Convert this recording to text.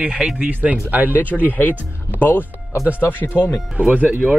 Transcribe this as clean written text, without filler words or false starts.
Hate these things. I literally hate both of the stuff she told me. Was it your